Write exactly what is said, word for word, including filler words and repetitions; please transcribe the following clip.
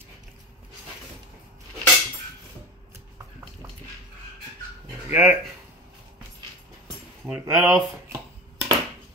There we go. Wipe that off.